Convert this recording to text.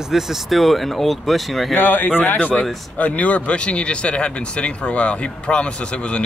This is still an old bushing right here. No, it's actually a newer bushing. What are we going to do about this? He just said it had been sitting for a while. He promised us it was a new